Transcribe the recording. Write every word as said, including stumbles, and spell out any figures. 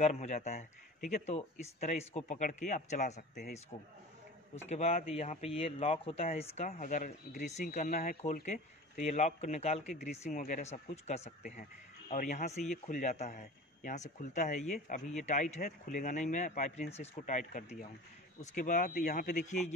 गर्म हो जाता है, ठीक है। तो इस तरह इसको पकड़ के आप चला सकते हैं इसको। उसके बाद यहाँ पे ये लॉक होता है इसका, अगर ग्रीसिंग करना है खोल के तो ये लॉक निकाल के ग्रीसिंग वगैरह सब कुछ कर सकते हैं। और यहाँ से ये खुल जाता है, यहाँ से खुलता है ये। अभी ये टाइट है, खुलेगा नहीं, मैं पाइप रिंच से इसको टाइट कर दिया हूँ। उसके बाद यहाँ पे देखिए।